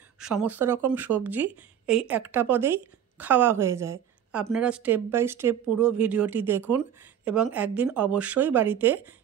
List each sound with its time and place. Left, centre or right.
0.2 s speech: centre